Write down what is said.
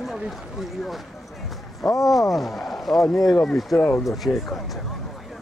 A njega bi trebalo dočekati.